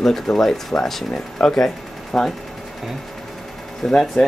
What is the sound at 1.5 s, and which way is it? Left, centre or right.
Speech, centre.